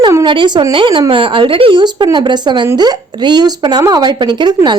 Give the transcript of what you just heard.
நான் முன்னாடியே சொன்னேன், நம்ம ஆல்ரெடி யூஸ் பண்ண ப்ரஷ்ஷை வந்து ரீயூஸ் பண்ணாமல் அவாய்ட் பண்ணிக்கிறது நல்லது.